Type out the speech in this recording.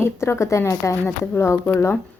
ഇത്രയൊക്കെ തന്നെ കേട്ടോ ഇന്നത്തെ വ്ളോഗുള്ളൂ.